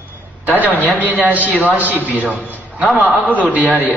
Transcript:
ဒါကြောင့် ဉာဏ်ပညာရှိသွားရှိပြီးတော့ ငါမှအကုသိုလ်တရားတွေ